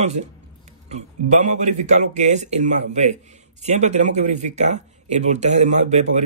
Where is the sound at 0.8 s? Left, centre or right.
Centre.